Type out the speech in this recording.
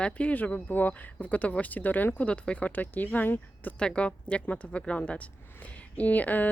Lepiej, żeby było w gotowości do rynku, do Twoich oczekiwań, do tego, jak ma to wyglądać. I